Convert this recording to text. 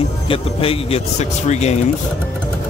Get the peg, you get 6 free games.